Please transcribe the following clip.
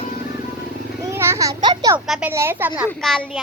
นี่นะคะก็จบกันไปแล้วสำหรับการเลี้ยง